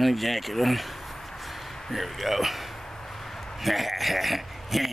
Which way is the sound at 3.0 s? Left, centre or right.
Centre.